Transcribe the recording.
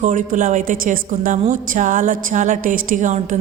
కోడి పులావ్ అయితే చేసుకుందాము. చాలా చాలా టేస్టీగా ఉంటుంది.